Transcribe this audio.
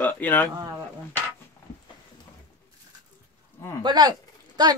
But, you know. Ah, that one. But no, don't.